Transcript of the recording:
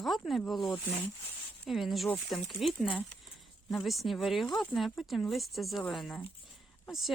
Варігатний болотний, і він жовтим квітне, навесні варігатний, а потім листя зелене. Ось.